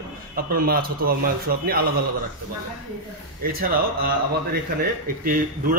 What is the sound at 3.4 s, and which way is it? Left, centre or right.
A man's voice, right.